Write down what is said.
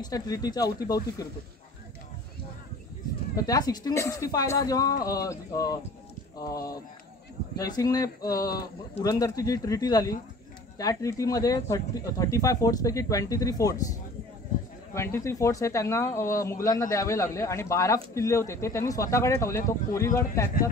त्या ट्रिटीच्या अवतीभवती फिरतो. तर त्या 1665ला जेव्हा जयसिंगने पुरंदरची जी ट्रिटी झाली, त्या ट्रिटीमध्ये 35 फोर्ट्सपैकी 23 फोर्ट्स हे त्यांना मुघलांना द्यावे लागले आणि 12 किल्ले होते ते त्यांनी स्वतःकडे ठेवले. तो कोरीगड त्यांच्या.